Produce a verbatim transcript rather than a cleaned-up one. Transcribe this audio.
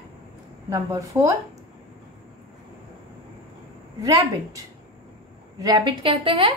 Number four, rabbit. Rabbit कहते हैं।